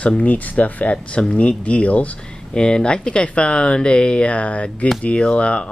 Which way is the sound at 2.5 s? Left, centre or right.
Centre.